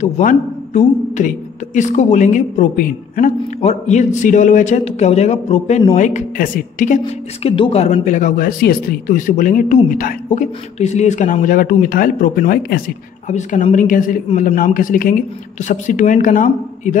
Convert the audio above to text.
तो 1 2 3, तो इसको बोलेंगे प्रोपेन, है ना। और ये COOH है तो क्या हो जाएगा, प्रोपेनोइक एसिड, ठीक है। इसके दो कार्बन पे लगा हुआ है CH3, तो इसे बोलेंगे 2 मिथाइल, ओके। तो इसलिए इसका नाम हो जाएगा 2 methyl propanoic acid. अब इसका नंबरिंग कैसे, मतलब नाम कैसे लिखेंगे, तो सब्स्टिट्यूएंट का नाम इधर।